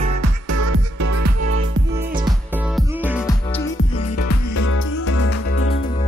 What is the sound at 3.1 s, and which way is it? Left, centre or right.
Music, centre.